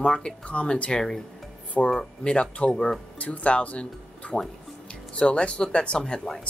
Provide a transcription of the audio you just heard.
Market commentary for mid-October 2020. So let's look at some headlines.